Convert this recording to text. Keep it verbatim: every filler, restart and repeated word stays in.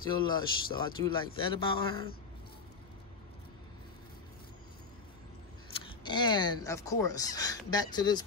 Still lush, so I do like that about her. And of course, back to this.